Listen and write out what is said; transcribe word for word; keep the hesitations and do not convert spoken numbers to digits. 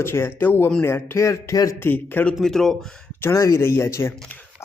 છે તેવું અમને ઠેર ઠેરથી ખેડૂત મિત્રો જણાવી રહ્યા છે.